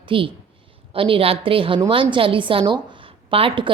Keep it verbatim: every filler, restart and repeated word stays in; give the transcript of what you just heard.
અને રાત્રે હનુમાન ચાલીસાનો પાઠ.